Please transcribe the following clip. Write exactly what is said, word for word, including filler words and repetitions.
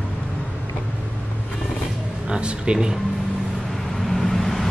Nah, seperti ini.